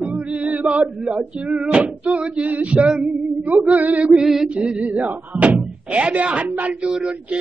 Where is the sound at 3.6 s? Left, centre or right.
Right.